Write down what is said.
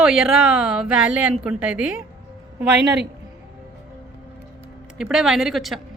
ఎర్ర వ్యాలీ అనుకుంటా ఇది. వైనరీ. ఇప్పుడే వైనరీకి వచ్చా.